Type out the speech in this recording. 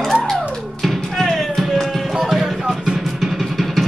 Hey! Oh, here it comes.